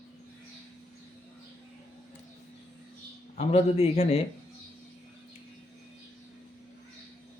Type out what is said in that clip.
আমরা যদি এখানে